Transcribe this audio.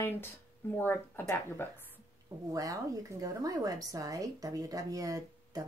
more about your books? Well, you can go to my website, www.